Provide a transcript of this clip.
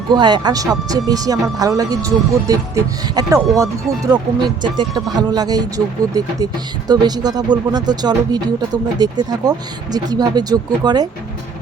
হয়। আর সবচেয়ে বেশি আমার ভালো লাগে যজ্ঞ দেখতে, একটা অদ্ভুত রকমের যাতে একটা ভালো লাগে এই যজ্ঞ দেখতে। তো বেশি কথা বলবো না, তো চলো ভিডিওটা তোমরা দেখতে থাকো যে কিভাবে যজ্ঞ করে।